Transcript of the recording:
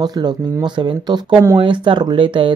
Los mismos eventos como esta ruleta de